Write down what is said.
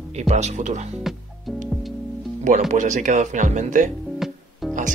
Y para su futuro. Bueno, pues así quedó finalmente.